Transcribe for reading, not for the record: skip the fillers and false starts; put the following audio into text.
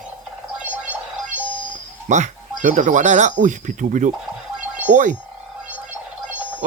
มาเริ่มจับจังหวะได้แล้ว อุ้ยผิดถูกผิดถูก โอ้ย